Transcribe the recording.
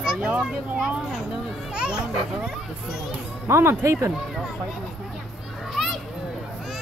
Are y'all getting along? I noticed John was up this morning. Mom, I'm taping. Y'all fighting or something?